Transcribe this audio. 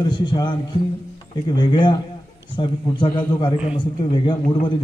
अशी शाळा आणखीन एक वेगळ्या पुढचा का जो कार्यक्रम असेल तो वेगळ्या मूडमध्ये.